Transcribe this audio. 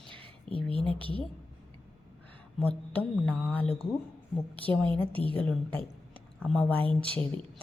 ఈ వీణకి మొత్తం 4 ముఖ్యమైన తీగలు ఉంటాయి అమ్మ వాయించేవి.